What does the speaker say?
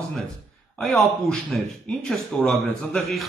Հանձնեց։ Այ ապուշներ, ինչը ստորագրեց, այնտեղ։